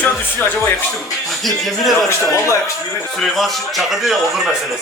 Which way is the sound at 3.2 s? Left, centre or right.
Centre.